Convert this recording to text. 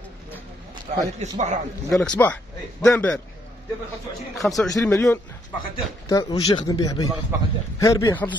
عيط لي صباح راه عندك. قال لك صباح دامبر. دابا 25. 25 مليون. صباح خدام. واش يخدم بها بيه؟ صباح خدام. هاربين.